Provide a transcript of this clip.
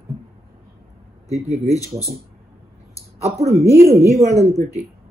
పీపుల్కి రీచ్ కోసం. అప్పుడు మీరు మీ వాళ్ళని పెట్టి.